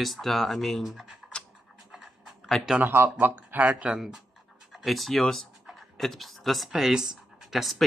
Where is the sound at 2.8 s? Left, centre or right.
Right.